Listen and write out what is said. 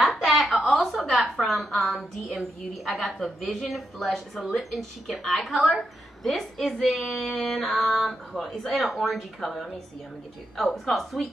Got that. I also got from DMBeauty. I got the Vision Flush. It's a lip and cheek and eye color. This is in, hold on, it's in an orangey color. Let me see. I'm gonna get you. Oh, it's called Sweet